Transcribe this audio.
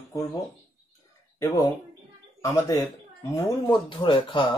করব এবং আমাদের মূল মধ্যরেখা।